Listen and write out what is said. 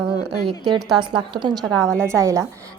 1-1.5 तास लागतो त्यांच्या गावाला जायला.